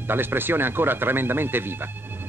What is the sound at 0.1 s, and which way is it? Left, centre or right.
Speech, right.